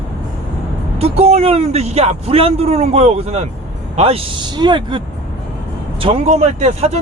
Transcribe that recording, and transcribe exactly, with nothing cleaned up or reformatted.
뚜껑을 열었는데 이게 아- 불이 안 들어오는 거예요. 그래서 난 아이씨, 그 점검할 때 사전.